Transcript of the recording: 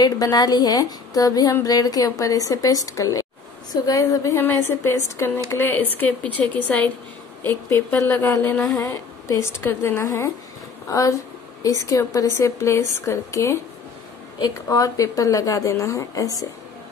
Bread बना ली है, तो अभी हम ब्रेड के ऊपर इसे पेस्ट कर ले। सो गाइस, अभी हमें इसे पेस्ट करने के लिए इसके पीछे की साइड एक पेपर लगा लेना है, पेस्ट कर देना है और इसके ऊपर इसे प्लेस करके एक और पेपर लगा देना है ऐसे।